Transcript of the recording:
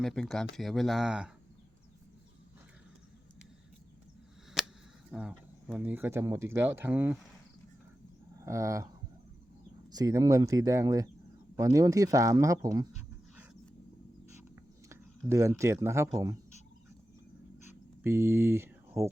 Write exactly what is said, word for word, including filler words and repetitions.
ไม่เป็นการเสียเวลา อ้าววันนี้ก็จะหมดอีกแล้วทั้ง สีน้ำเงินสีแดงเลย วันนี้วันที่สามนะครับผม เดือนเจ็ดนะครับผม ปีหก